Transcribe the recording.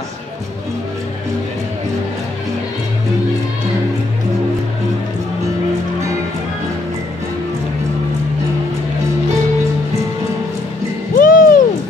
Woo!